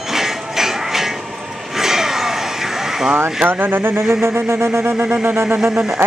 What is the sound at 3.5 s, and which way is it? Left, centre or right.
Speech, right.